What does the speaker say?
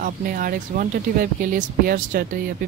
अपने RX 135 के लिए स्पेयर्स चाहते हैं या फिर।